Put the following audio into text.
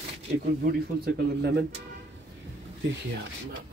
एक और ब्यूटीफुल सा कलर लेमन, देखिए आप।